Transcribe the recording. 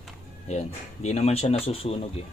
Ayan. Hindi naman siya nasusunog eh.